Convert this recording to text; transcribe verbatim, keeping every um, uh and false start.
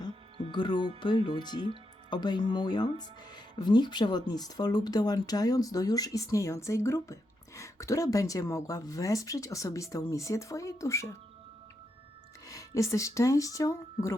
Grupy ludzi, obejmując w nich przewodnictwo lub dołączając do już istniejącej grupy, która będzie mogła wesprzeć osobistą misję Twojej duszy. Jesteś częścią grupy.